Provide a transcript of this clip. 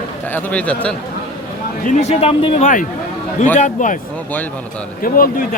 এত বেশি যাচ্ছেন? জিনিসের দাম দেবে ভাই, দুই দাঁত বয়স। ও, বয়স ভালো তাহলে। কেবল দুই দাঁত।